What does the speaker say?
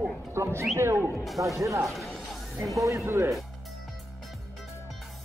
V tom příběhu ta žena symbolizuje.